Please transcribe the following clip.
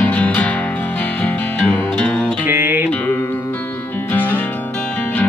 Cocaine blues.